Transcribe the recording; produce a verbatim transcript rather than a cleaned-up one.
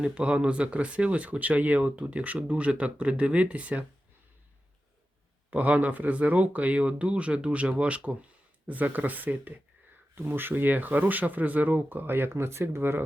Непогано закрасилось, хоча є отут, якщо дуже так придивитися, погана фрезеровка, його дуже-дуже важко закрасити. Тому що є хороша фрезеровка, а як на цих дверах.